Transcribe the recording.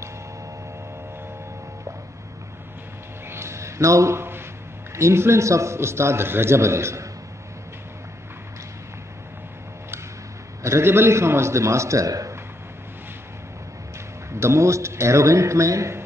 Now, influence of Ustad Rajab Ali Khan. Rajab Ali Khan was the master, the most arrogant man.